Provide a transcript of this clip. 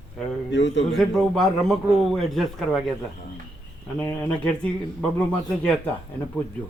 એવું તો સુશીલ પ્રભુ બહાર રમકડું એડજસ્ટ કરવા ગયા હતા અને એના ઘેરથી બબલુ માતા જે હતા એને પૂછજો.